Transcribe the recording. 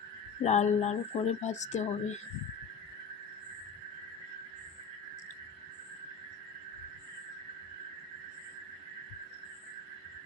লাল লাল করে ভাজতে হবে।